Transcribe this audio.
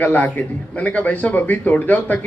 ला के दी। मैंने कहा भाई साहब अभी तोड़ जाओ ताकि।